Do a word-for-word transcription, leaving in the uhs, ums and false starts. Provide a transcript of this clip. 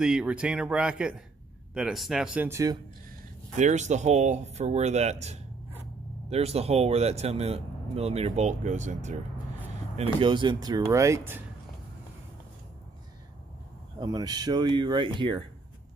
The retainer bracket that it snaps into, there's the hole for where that, there's the hole where that ten millimeter bolt goes in through. And it goes in through right, I'm gonna show you right here.